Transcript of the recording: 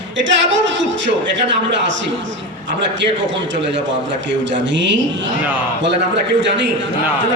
এটা এমন তুচ্ছ, এখানে আমরা আসি, আমরা কে কখন চলে যাব আমরা কেউ জানি না। বলেন, আমরা কেউ জানি না।